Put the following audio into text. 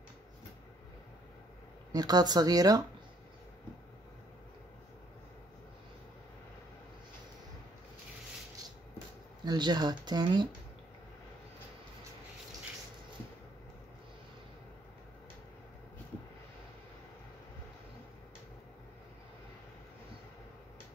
نقاط صغيرة. الجهة الثانية.